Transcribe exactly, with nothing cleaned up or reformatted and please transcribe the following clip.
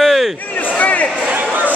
Hey.